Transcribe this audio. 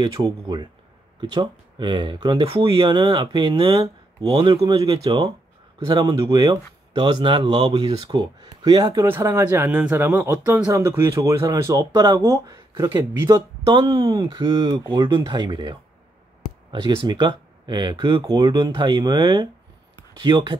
조국을. 그쵸? 예. 그런데 who 이하는 앞에 있는 one을 꾸며주겠죠. 그 사람은 누구예요? Does not love his school. 그의 학교를 사랑하지 않는 사람은 어떤 사람도 그의 조국을 사랑할 수 없다라고 그렇게 믿었던 그 골든 타임이래요. 아시겠습니까? 예, 그 골든 타임을 기억했.